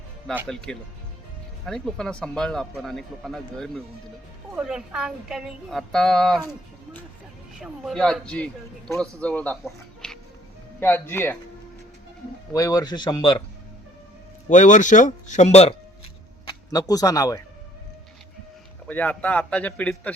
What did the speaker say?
दाखल केलं. अनेक लोकांना सांभाळलं आपण, अनेक लोकांना घर मिळवून दिलं. पोरं सांगताना आता आमची म्हातारी 100 ही आजी थोडस जवळ दाखवा. ही आजी आहे, वय वर्ष 100, वय वर्ष 100, नकुसा नाव आहे. म्हणजे आता आताच्या पिढीत तर.